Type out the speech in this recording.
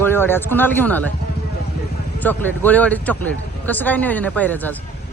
गोळीवाडी आज कुणाला घेऊन आलाय? Chocolate, गोळीवाडी chocolate. कसं काय नियोजन आहे पायऱ्याचं आज?